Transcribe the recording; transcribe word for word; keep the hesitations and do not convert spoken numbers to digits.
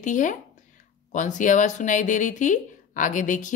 है। कौन सी आवाज सुनाई दे रही थी? आगे देखिए।